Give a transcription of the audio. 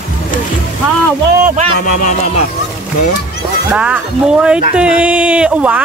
ហវ៉ា មកមកមកមក ដាក់មួយទីវ៉ា។